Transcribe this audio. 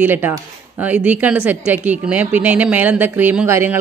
കേട്ടോ ഇതിക്കാണ്ട് സെറ്റാക്കിയിരിക്കണേ. പിന്നെ അതിന്റെ മേലെ എന്താ ക്രീമും കാര്യങ്ങളൊക്കെ.